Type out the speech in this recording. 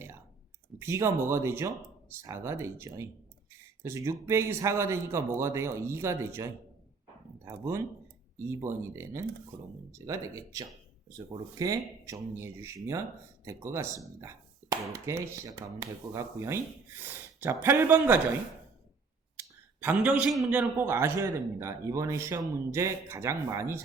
B가 뭐가 되죠? 4가 되죠. 그래서 6 빼기 4가 되니까 뭐가 돼요? 2가 되죠. 답은 2번이 되는 그런 문제가 되겠죠. 그래서 그렇게 정리해 주시면 될 것 같습니다. 그렇게 시작하면 될 것 같고요. 자, 8번 가죠. 방정식 문제는 꼭 아셔야 됩니다. 이번에 시험 문제 가장 많이